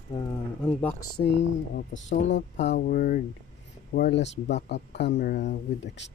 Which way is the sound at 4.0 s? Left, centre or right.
Left.